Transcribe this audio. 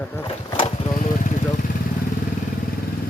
आता ग्राउंडवरती जाऊ.